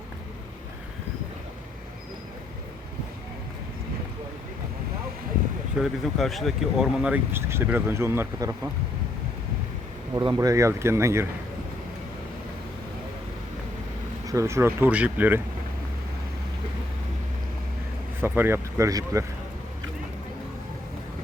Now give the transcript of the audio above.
Şöyle bizim karşıdaki ormanlara gitmiştik işte biraz önce, onun arka tarafa. Oradan buraya geldik yeniden geri. Şöyle şurada tur jipleri. Safari yaptıkları jipler.